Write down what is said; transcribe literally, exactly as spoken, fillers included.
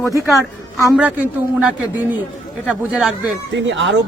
অধিকার আমরা কিন্তু উনাকে দিইনি, এটা বুঝে রাখবেন। তিনি আরো।